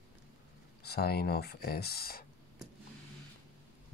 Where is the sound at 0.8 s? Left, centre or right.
Left.